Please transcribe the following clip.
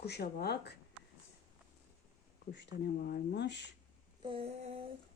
Kuşa bak. Kuşta ne varmış?